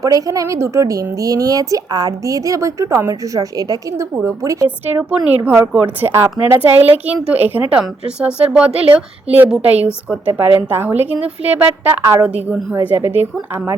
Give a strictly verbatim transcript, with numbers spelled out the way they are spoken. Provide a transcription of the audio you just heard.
তারপর এখানে আমি দুটো ডিম দিয়ে নিয়েছি আর দিয়ে দেবো একটু টমেটো সস। এটা কিন্তু পুরোপুরি টেস্টের উপর নির্ভর করছে। আপনারা চাইলে কিন্তু এখানে টমেটো সসের বদলেও লেবুটা ইউজ করতে পারেন, তাহলে কিন্তু ফ্লেভারটা আরও দ্বিগুণ হয়ে যাবে। দেখুন আমার।